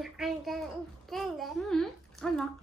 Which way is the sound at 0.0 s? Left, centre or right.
Centre.